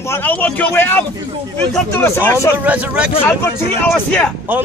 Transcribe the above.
Man, I'll work your way up. We come to resurrection. On the resurrection. I've got 3 hours here.